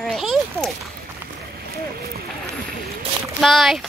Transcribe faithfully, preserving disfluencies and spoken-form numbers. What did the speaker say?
Painful. Bye.